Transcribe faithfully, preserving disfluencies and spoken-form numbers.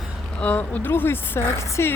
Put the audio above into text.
У другій секції.